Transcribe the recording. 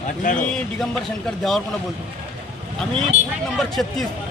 मी दिगंबर शंकर देवारकोंडा बोलतो. आम्ही booth number 36.